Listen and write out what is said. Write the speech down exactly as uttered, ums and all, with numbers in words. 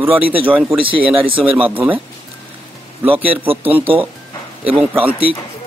ফেব্রুয়ারিতে জয়েন করেছি এনআরএসএম এর মাধ্যমে। ব্লকের প্রত্যন্ত এবং প্রান্তিক।